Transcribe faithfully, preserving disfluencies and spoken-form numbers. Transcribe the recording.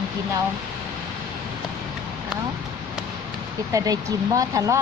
กินเอา เอา เป็นแต่ได้กินบ่ถ้ารอ